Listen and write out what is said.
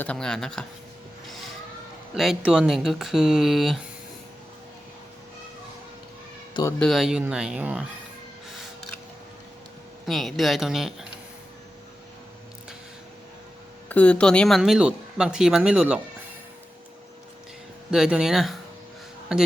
ทำงานนะครับ และอีกตัวหนึ่งก็คือ ตัวเดือยอยู่ไหนวะ นี่เดือยตัวนี้ คือตัวนี้มันไม่หลุด บางทีมันไม่หลุดหรอก เดือยตัวนี้นะ มันจะ